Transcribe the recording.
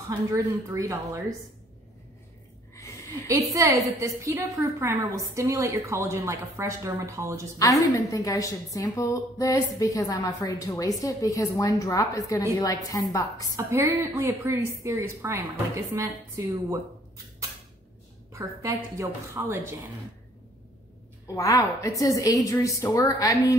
$103. It says that this PETA-approved primer will stimulate your collagen like a fresh dermatologist. I don't even think I should sample this because I'm afraid to waste it because one drop is going to be like 10 bucks. Apparently a pretty serious primer. Like, it's meant to perfect your collagen. Wow. It says age restore. I mean,